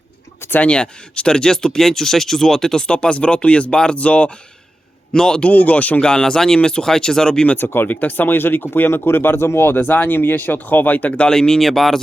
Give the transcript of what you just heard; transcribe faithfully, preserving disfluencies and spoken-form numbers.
W cenie czterdziestu pięciu sześciu złotych, to stopa zwrotu jest bardzo, no, długo osiągalna, zanim my, słuchajcie, zarobimy cokolwiek. Tak samo jeżeli kupujemy kury bardzo młode, zanim je się odchowa i tak dalej, minie bardzo